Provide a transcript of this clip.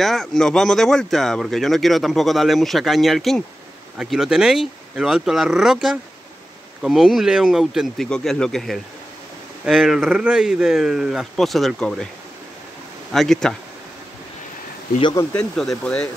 Ya nos vamos de vuelta, porque yo no quiero tampoco darle mucha caña al King. Aquí lo tenéis, en lo alto de la roca, como un león auténtico, que es lo que es él. El rey de las Pozas del Cobre. Aquí está. Y yo contento de poder